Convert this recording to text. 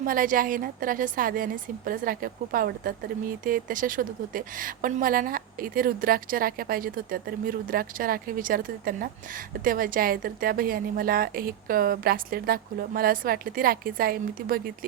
मला जे आहे ना तर अशा साध्या आणि सिम्पलच राख्या खूप आवडतात. तर मी इथे तशा शोधत होते, पण मला ना इथे रुद्राक्षच्या राख्या पाहिजेत होत्या. तर मी रुद्राक्षच्या राख्या विचारत होते त्यांना. तर तेव्हा जे आहे तर त्या भैयाने मला एक ब्रासलेट दाखवलं. मला असं वाटलं ती राखीचं आहे. मी ती बघितली.